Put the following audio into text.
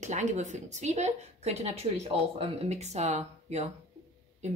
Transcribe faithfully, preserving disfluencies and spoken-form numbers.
Klein gewürfelten Zwiebel könnt ihr natürlich auch ähm, im Mixer, ja, im